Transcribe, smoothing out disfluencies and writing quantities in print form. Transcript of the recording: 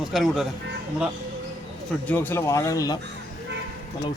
നമസ്കാരം കൂട്ടുകാരെ, നമ്മുടെ ഫ്രിഡ്ജ് ബോക്സിലെ വാഴകളെല്ലാം നല്ല.